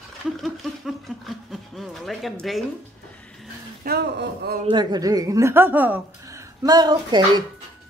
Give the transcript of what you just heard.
Lekker ding. Oh, lekker ding. Nou, maar oké.